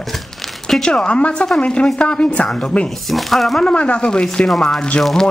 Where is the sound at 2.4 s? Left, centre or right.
Centre.